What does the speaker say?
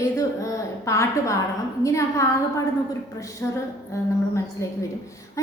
ഏത് പാട്ട് പാടണം, ഇങ്ങനെയൊക്കെ ആകെപ്പാടെ നമുക്കൊരു പ്രഷർ നമ്മുടെ മനസ്സിലേക്ക് വരും.